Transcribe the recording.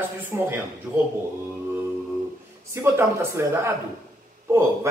Disso morrendo, de robô. Se botar muito acelerado, pô, vai.